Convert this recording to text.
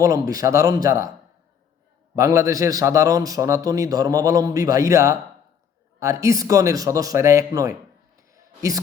সাধারণ যারা বাংলাদেশের সাধারণ সনাতনী ধর্মাবলম্বী ভাইরা আর ইসকনের সদস্য, এরা এক নয়।